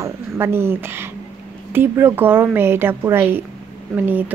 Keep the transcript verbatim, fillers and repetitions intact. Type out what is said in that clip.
মানে তীব্র গরমে এটা পুরাই মানে।